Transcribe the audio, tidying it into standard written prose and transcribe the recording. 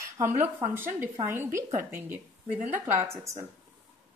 हम लोग function define भी कर देंगे within the class itself.